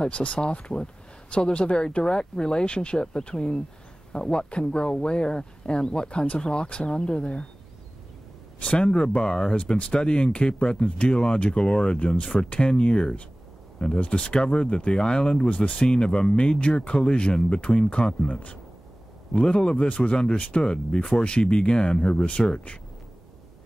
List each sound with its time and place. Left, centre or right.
0.0 s speech: left
8.5 s speech: left
15.5 s speech: left
15.9 s speech: left
20.3 s speech: left
20.6 s speech: left